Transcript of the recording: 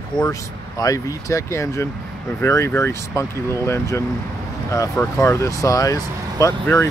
Horse iVTEC engine, a very, very spunky little engine for a car this size, but very,